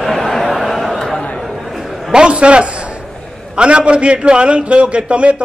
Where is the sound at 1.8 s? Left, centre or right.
Centre.